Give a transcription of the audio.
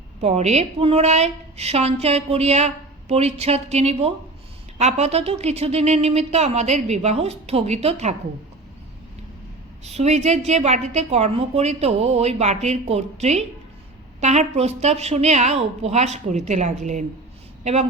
পরে পুনরায় সঞ্চয় করিয়া পরিচ্ছদ কিনিব। আপাতত কিছুদিনের নিমিত্ত আমাদের বিবাহ স্থগিত থাকুক। সুইজের যে বাটিতে কর্ম করিত ওই বাটির কর্ত্রী তাহার প্রস্তাব শুনিয়া উপহাস করিতে লাগিলেন এবং